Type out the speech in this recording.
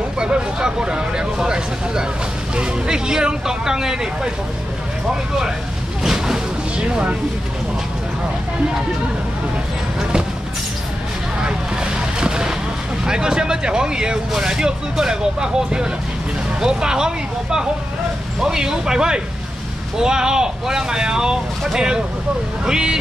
500块500过来，两只来，四只来。你鱼仔拢当工的呢，拜托，黄鱼过来。哎，阁啥物食黄鱼的有无来？六只过来500块对啦，500黄鱼，500块，黄鱼500块，无啊吼，无人爱啊吼，快点，开。